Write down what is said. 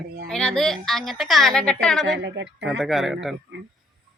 അതിനത് അങ്ങനത്തെ കാലഘട്ടമാണത്. അങ്ങനത്തെ കാലഘട്ടമാണ്.